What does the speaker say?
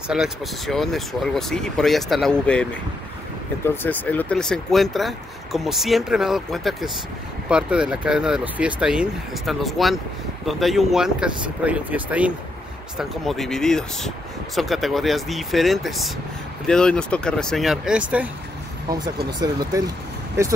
Sala de exposiciones o algo así, y por allá está la UVM. Entonces el hotel se encuentra, como siempre me he dado cuenta que es parte de la cadena de los Fiesta Inn, están los One. Donde hay un One casi siempre hay un Fiesta Inn. Están como divididos, son categorías diferentes. El día de hoy nos toca reseñar este. Vamos a conocer el hotel. Esto